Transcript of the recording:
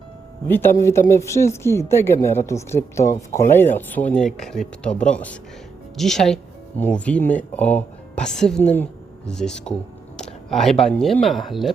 Witamy, witamy wszystkich degeneratów krypto w kolejnej odsłonie Crypto Bros. Dzisiaj mówimy o pasywnym zysku. A chyba nie ma